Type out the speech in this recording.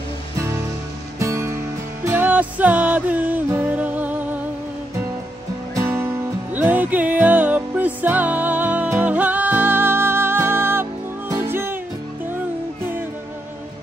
प्यासा दिल मेरा लेके अपना।